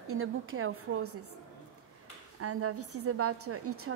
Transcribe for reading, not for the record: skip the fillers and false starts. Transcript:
In a bouquet of roses. And this is about